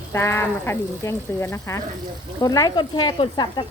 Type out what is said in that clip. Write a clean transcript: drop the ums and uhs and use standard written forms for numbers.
ตามนะคะดิ่งแจ้งเตือนนะคะ กดไลค์กดแชร์กด subscribe